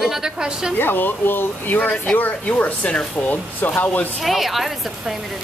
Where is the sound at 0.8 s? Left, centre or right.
Left.